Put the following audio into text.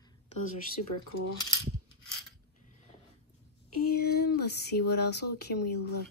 Those are super cool. And let's see what else can we look.